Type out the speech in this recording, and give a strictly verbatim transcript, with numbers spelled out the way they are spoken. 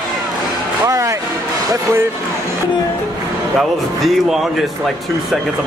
All right, let's leave. That was the longest, like, two seconds of